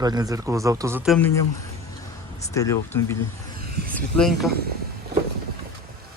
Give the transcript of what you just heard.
Дзеркало з автозатемненням. Стеля в автомобілі світленька.